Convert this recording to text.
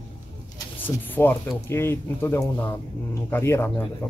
Sunt foarte ok, întotdeauna în cariera mea, de fapt.